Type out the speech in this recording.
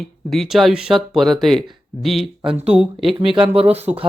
डीच्या आयुष्यात परत ये. डी आणि तू एकमेकांबरोबर सुखात.